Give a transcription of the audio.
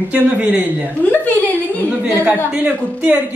എനിക്കൊന്നും ഫീൽ ചെയ്യില്ല. ഒന്നും ഫീൽ ചെയ്യില്ല. ഒന്നും ഫീൽ കട്ടിയില് കുത്തിയായിരിക്കും.